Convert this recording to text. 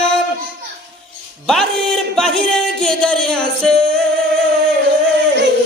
বাড়ির বাহিরে গিয়ে দাঁড়িয়ে আছে।